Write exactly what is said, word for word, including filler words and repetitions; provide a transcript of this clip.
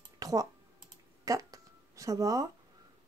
trois, quatre, ça va.